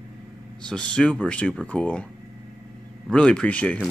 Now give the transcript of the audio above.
So super, super cool. Really appreciate him.